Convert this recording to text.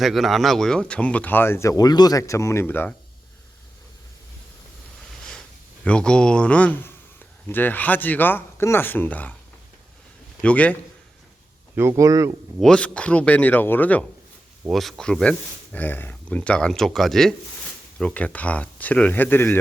색은 안 하고요. 전부 다 이제 올도색 전문입니다. 요거는 이제 하지가 끝났습니다. 요걸 워스크루벤이라고 그러죠. 워스크루벤. 예, 문짝 안쪽까지 이렇게 다 칠을 해드리려고.